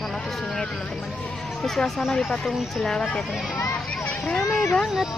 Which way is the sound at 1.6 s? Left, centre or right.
Centre.